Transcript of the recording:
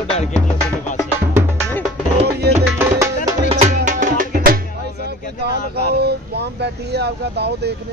और ये देखिए भाई साहब, दाव लगाओ, वहाँ बैठी है आपका दाव देखने।